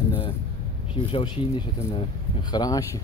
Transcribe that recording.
En als jullie zo zien is het een garage.